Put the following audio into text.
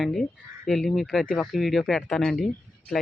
అండి. వెళ్ళి మీకు ప్రతి ఒక్క వీడియో పెడతానండి.